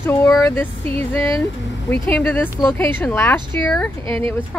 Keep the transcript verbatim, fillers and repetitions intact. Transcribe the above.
Store this season. We came to this location last year and it was probably